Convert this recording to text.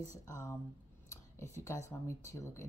If you guys want me to look